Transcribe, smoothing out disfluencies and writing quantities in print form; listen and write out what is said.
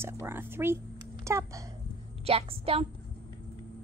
So we're on a 3, tap, Jax down.